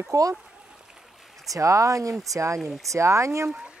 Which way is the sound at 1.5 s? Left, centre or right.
Right.